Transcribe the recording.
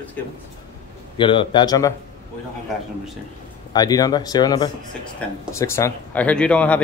You got a badge number? We don't have badge numbers here. ID number? Serial number? 610. 610. I heard you don't have